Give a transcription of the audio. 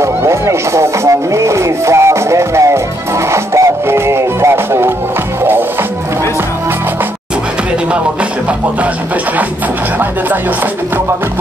Problemi što smo mi za vreme kad su Kreni malo niže pa potraži peščenicu. Ajde da još sebi probam.